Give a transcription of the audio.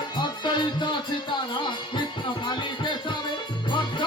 অদ্বৈত সীতারাম কৃষ্ণ কালী কেশবে।